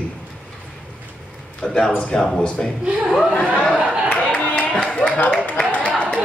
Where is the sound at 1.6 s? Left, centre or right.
Centre.